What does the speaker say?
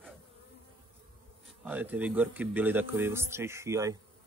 Ale ty vigorky byly takový ostřejší aj.